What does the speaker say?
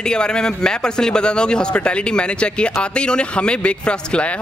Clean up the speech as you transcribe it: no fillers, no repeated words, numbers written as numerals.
के बारे में मैं पर्सनली बताता हूँ कि हॉस्पिटैलिटी मैंने चेक किया, आते ही इन्होंने हमें ब्रेकफास्ट खिलाया है।